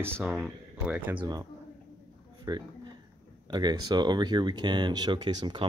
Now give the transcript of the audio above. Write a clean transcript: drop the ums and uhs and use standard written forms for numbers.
Some, oh wait, I can't zoom out. Frick. Okay, so over here we can showcase some comic.